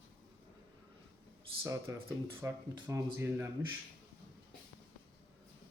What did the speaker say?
Sağ tarafta mutfak. Mutfağımız yenilenmiş.